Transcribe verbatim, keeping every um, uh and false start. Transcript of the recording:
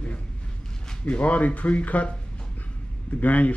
We've already pre-cut the granule.